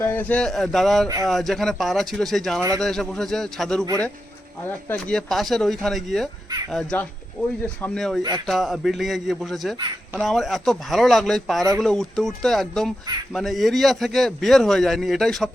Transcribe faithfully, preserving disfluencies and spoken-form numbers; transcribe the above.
এসে আহ, দাদার আহ, যেখানে পাড়া ছিল সেই জানালাতে এসে বসেছে ছাদের উপরে, আর একটা গিয়ে পাশের ওইখানে গিয়ে জাস্ট ওই যে সামনে ওই একটা বিল্ডিংয়ে গিয়ে বসেছে। মানে আমার এত ভালো লাগলো এই পায়রাগুলো উঠতে উঠতে একদম মানে এরিয়া থেকে বের হয়ে যায়নি, এটাই সব।